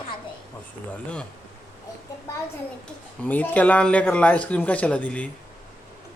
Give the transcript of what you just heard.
असं झालं. मग इतक्या लहान लेकराला आईस्क्रीम कशाला दिली?